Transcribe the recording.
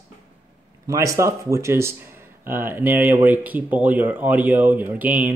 My Stuff, which is an area where you keep all your audio, your games.